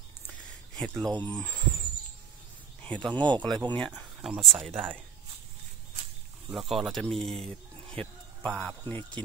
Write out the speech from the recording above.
เห็ดลม เห็ดระโงกอะไรพวกนี้เอามาใส่ได้ แล้วก็เราจะมีเห็ดป่าพวกนี้กิน